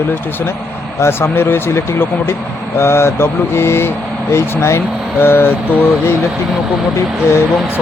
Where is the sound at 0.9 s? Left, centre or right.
Left.